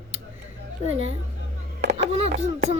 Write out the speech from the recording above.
Böyle. Abone.